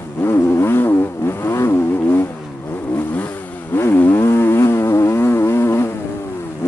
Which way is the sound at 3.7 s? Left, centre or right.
Left.